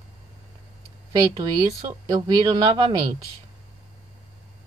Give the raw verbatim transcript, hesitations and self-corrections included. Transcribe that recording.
Feito isso, eu viro novamente.